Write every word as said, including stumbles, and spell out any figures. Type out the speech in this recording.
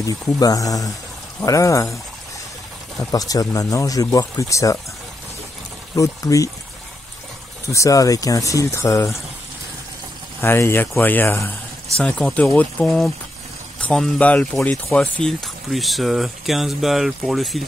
Du coup, ben voilà, à partir de maintenant, je vais boire plus que ça. L'eau de pluie. Tout ça avec un filtre. Euh, allez, il y a quoi? Il y a cinquante euros de pompe, trente balles pour les trois filtres, plus quinze balles pour le filtre.